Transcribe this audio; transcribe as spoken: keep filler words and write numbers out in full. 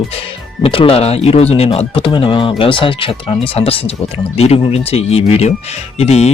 మిత్రులారా, ఈరోజు నేను అద్భుతమైన వ్యవసాయ క్షేత్రాన్ని సందర్శించబోతున్నాను. దీని గురించి ఈ వీడియో. ఇది.